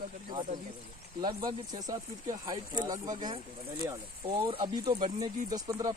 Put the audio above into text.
करके बता दिए, लगभग 6-7 फीट के हाइट के लगभग है और अभी तो बढ़ने की 10-15।